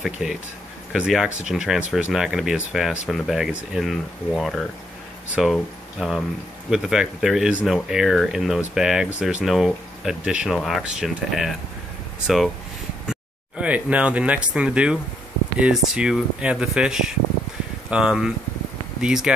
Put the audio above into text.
Suffocate, because the oxygen transfer is not going to be as fast when the bag is in water. So with the fact that there is no air in those bags, there's no additional oxygen to add. So, all right, now the next thing to do is to add the fish. These guys.